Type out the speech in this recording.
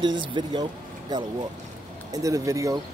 This video, gotta walk. End of the video.